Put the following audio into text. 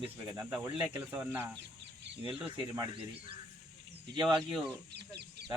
ಅಂತ ಒಳ್ಳೆಯ ಕೆಲಸವನ್ನು ನೀವೆಲ್ಲರೂ ಸೇರಿ ಮಾಡಿದ್ದೀರಿ. ನಿಜವಾಗಿಯೂ.